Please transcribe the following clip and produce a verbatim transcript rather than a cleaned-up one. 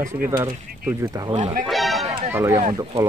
Sekitar tujuh tahun lah. Kalau yang untuk kolom.